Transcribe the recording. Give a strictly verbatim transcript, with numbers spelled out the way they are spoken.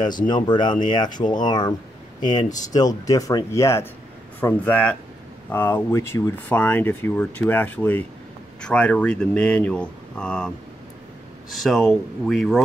As numbered on the actual arm, and still different yet from that uh, which you would find if you were to actually try to read the manual. Um, so we wrote.